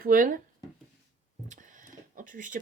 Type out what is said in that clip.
płyn. Oczywiście.